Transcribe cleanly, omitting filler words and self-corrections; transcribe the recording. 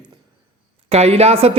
കൈലാസത്തിൽ.